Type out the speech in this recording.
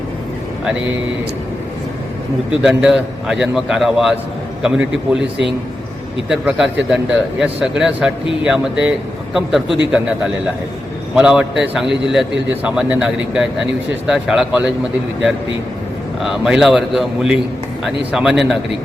आणि मृत्यूदंड, आजन्म कारावास, कम्युनिटी पोलिसिंग, इतर प्रकारचे दंड या सगळ्यासाठी यामध्ये भक्कम तरतुदी करण्यात आलेल्या आहेत. मला वाटतं, सांगली जिल्ह्यातील जे सामान्य नागरिक आहेत आणि विशेषतः शाळा कॉलेजमधील विद्यार्थी, महिला वर्ग, मुली आणि सामान्य नागरिक.